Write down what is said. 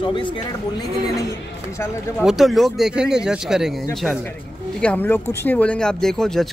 24 carat बोलने के लिए नहीं है इंशाल्लाह। जब वो तो लोग देखेंगे, जज करेंगे इंशाल्लाह। ठीक है, हम लोग कुछ नहीं बोलेंगे, आप देखो जज।